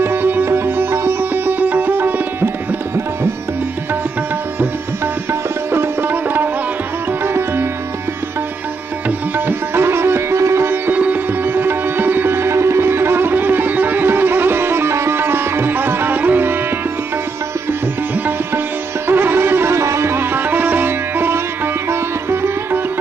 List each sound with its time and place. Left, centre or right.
0.0 s music: right
5.7 s music: right
9.5 s sitar: right
19.0 s music: right
22.3 s sitar: right